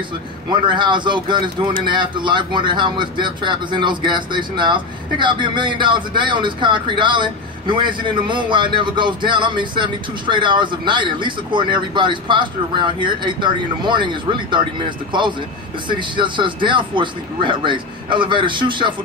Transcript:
Wondering how his old gun is doing in the afterlife, wondering how much death trap is in those gas station aisles. It gotta be $1 million a day on this concrete island. New engine in the moon why it never goes down. I mean 72 straight hours of night, at least according to everybody's posture around here. 8:30 in the morning is really 30 minutes to closing. The city shuts us down for a sleepy rat race. Elevator shoe shuffle.